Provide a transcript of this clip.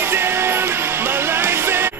Down my life.